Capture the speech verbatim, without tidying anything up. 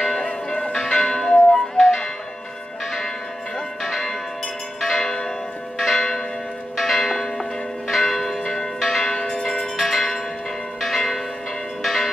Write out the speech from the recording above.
(no speech)